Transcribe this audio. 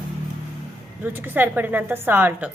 రుచికి సరిపడినంత సాల్ట్.